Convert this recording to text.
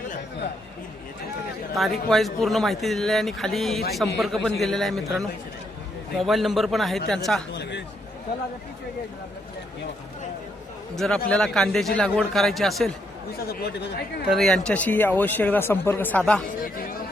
तारीख वाईज पूर्ण माहिती दिलेली आहे आणि खाली संपर्क पण दिलेला आहे मित्रांनो. मोबाईल नंबर पण आहे त्यांचा. जर आपल्याला कांद्याची लागवड करायची असेल तर यांच्याशी अवश्य एकदा संपर्क साधा.